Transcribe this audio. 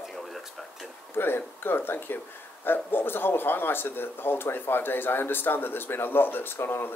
I was expecting. Brilliant, good, thank you. What was the whole highlight of the whole 25 days? I understand that there's been a lot that's gone on on the